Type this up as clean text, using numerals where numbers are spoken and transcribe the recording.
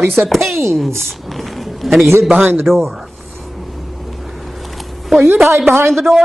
He said, "Pains." And he hid behind the door. Well, you'd hide behind the door.